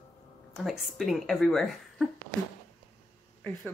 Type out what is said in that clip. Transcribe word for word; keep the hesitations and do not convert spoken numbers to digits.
I'm like spitting everywhere. Are you filming?